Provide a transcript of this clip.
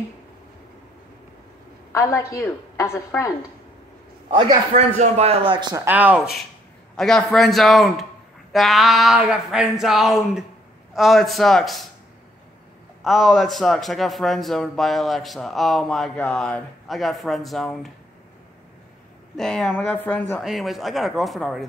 I like you as a friend. I got friend-zoned by Alexa. Ouch. I got friend-zoned. Ah, I got friend-zoned. Oh, it sucks. Oh, that sucks. I got friend-zoned by Alexa. Oh, my God. I got friend-zoned. Damn, I got friend-zoned. Anyways, I got a girlfriend already.